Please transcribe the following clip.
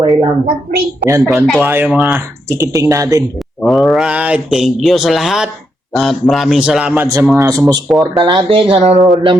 Lang. Yan, tuwan-tuwa yung mga chikiting natin. Alright, thank you sa lahat. At maraming salamat sa mga sumusuporta natin sa nanonood ng